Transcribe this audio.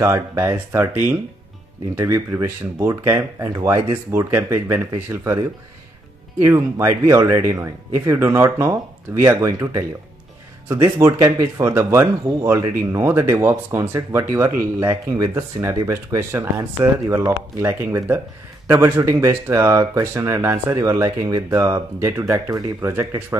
Start Batch 13 Interview Preparation Bootcamp, and why this bootcamp is beneficial for you, you might be already knowing. If you do not know, we are going to tell you. So this bootcamp is for the one who already know the DevOps concept, but you are lacking with the scenario based question answer, you are lacking with the troubleshooting based question and answer, you are lacking with the day-to-day activity, project